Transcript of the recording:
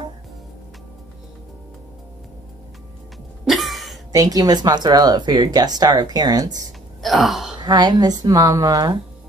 Thank you, Miss Mozzarella, for your guest star appearance. Oh. Hi, Miss Mama.